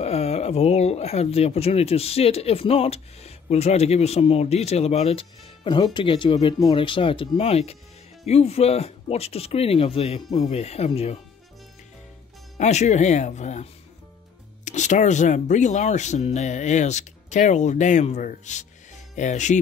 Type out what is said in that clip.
have all had the opportunity to see it. If not, we'll try to give you some more detail about it and hope to get you a bit more excited. Mike, you've watched a screening of the movie, haven't you? I sure have. Stars Brie Larson as Carol Danvers. She